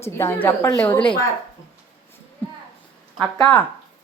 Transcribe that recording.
చెప్పండిలే, వదిలే అక్క.